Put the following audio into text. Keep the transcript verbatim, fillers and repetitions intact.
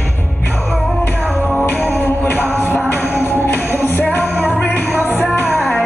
How long, how long will I fly? Separate my side.